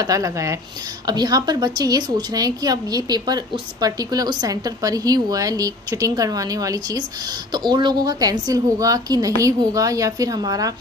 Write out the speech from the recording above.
पता लगाया है। अब यहाँ पर बच्चे ये सोच रहे हैं कि अब ये पेपर उस पर्टिकुलर उस सेंटर पर ही हुआ है लीक, चीटिंग करवाने वाली चीज़, तो और लोगों का कैंसिल होगा कि नहीं होगा, या फिर हमारा।